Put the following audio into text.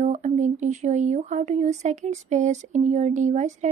I'm going to show you how to use second space in your device.